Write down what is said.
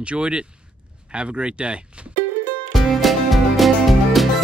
Enjoyed it. Have a great day.